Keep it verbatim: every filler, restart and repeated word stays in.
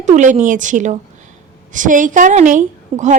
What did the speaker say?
তুলে নিয়েছিল। সেই কারণেই ঘরে।